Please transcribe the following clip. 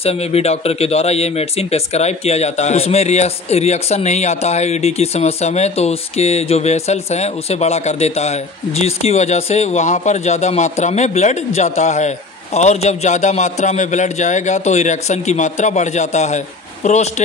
में भी डॉक्टर के द्वारा ये मेडिसिन प्रेस्क्राइब किया जाता है। उसमें रिएक्शन नहीं आता है ईडी की समस्या में, तो उसके जो वेसल्स हैं उसे बड़ा कर देता है, जिसकी वजह से वहाँ पर ज़्यादा मात्रा में ब्लड जाता है और जब ज़्यादा मात्रा में ब्लड जाएगा तो इरेक्शन की मात्रा बढ़ जाता है। प्रोस्टेट।